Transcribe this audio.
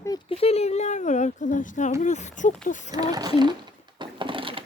Evet, güzel evler var arkadaşlar. Burası çok da sakin.